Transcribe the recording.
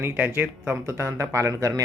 आणि त्यांचे तंतोतंत पालन करणे.